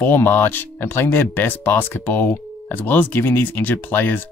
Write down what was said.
for March and playing their best basketball, as well as giving these injured players